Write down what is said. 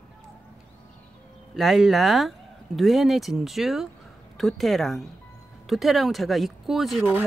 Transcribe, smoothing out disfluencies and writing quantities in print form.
라일라, 누헨의 진주, 도테랑. 도테랑 제가 잇꽂이로.